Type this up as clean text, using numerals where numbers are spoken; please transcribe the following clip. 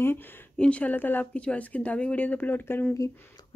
हैं। इंशाअल्लाह ताला आपकी चॉइस के मुताबिक वीडियोज़ अपलोड करूँगी।